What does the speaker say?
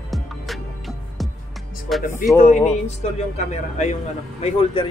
Squad. Dito ini-install yung camera, ay yung ano, may holder.